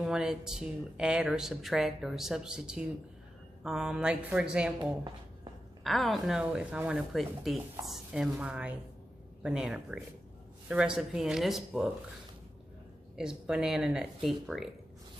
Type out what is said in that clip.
Wanted to add or subtract or substitute. Like for example, I don't know if I want to put dates in my banana bread. The recipe in this book is banana nut date bread.